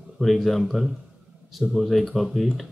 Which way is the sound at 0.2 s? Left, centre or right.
Centre.